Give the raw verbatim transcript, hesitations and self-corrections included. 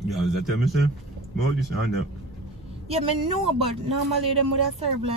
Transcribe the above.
Yeah, that tell me say, about this and that. Yeah, me know, but normally them would have serve like.